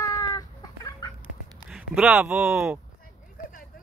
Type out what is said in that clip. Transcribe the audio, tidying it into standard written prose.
Bravo!